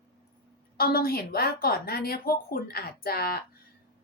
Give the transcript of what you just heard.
ออมมองเห็นว่าก่อนหน้านี้พวกคุณอาจจะ